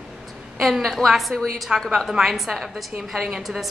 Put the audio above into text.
And lastly, will you talk about the mindset of the team heading into this